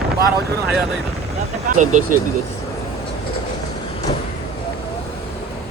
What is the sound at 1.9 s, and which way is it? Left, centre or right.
Speech, right.